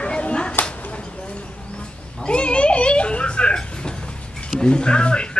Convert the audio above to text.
Dito.